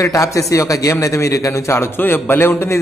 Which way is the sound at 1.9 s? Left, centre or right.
Left.